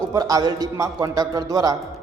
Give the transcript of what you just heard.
ઉપર આવેલ ડીપમાં કોન્ટ્રાક્ટર દ્વારા.